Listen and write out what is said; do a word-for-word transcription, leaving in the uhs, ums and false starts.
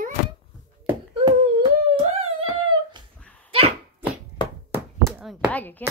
Ooh, ooh, ooh. Young God, you're killing.